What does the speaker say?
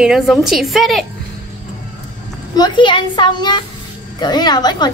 Nó giống chị phết ấy. Mỗi khi ăn xong nhá, kiểu như là vẫn còn.